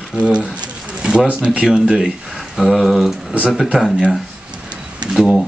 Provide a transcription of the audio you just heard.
Власне, Q&A. Запитання до